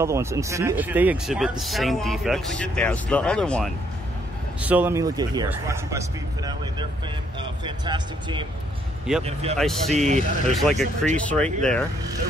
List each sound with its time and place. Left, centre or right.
0.0 s speech: centre
9.6 s speech: centre
9.9 s speech: right
10.6 s speech: centre